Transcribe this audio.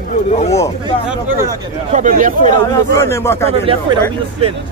Probably afraid of wheel spin. Probably afraid of wheel spin.